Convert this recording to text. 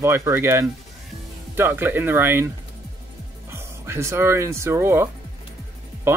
Viper again. Ducklett in the rain. Oh, Hisuian Zeraora.